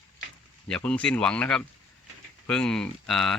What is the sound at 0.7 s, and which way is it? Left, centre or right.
Speech, centre.